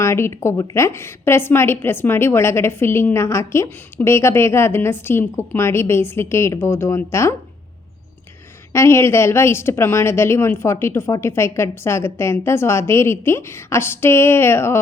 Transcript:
ಮಾಡಿ ಇಟ್ಕೊಬಿಟ್ರೆ ಪ್ರೆಸ್ ಮಾಡಿ ಪ್ರೆಸ್ ಮಾಡಿ ಒಳಗಡೆ ಫಿಲ್ಲಿಂಗ್ನ ಹಾಕಿ ಬೇಗ ಬೇಗ ಅದನ್ನು ಸ್ಟೀಮ್ ಕುಕ್ ಮಾಡಿ ಬೇಯಿಸಲಿಕ್ಕೆ ಇಡ್ಬೋದು ಅಂತ. ನಾನು ಹೇಳಿದೆ ಅಲ್ವಾ, ಇಷ್ಟು ಪ್ರಮಾಣದಲ್ಲಿ ಒಂದು 40 to 45 cups ಆಗುತ್ತೆ ಅಂತ. ಸೊ ಅದೇ ರೀತಿ ಅಷ್ಟೇ.